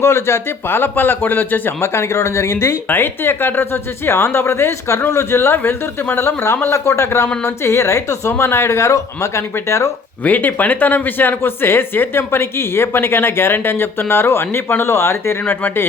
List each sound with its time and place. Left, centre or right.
0.0 s a man's voice: left
10.2 s speech: left